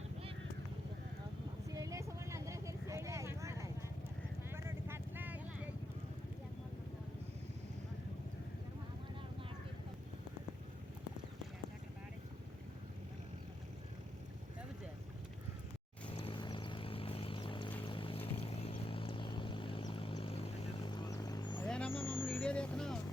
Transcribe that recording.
అదేనమ్మా మమ్మల్ని వీడియో తీస్తున్నావు.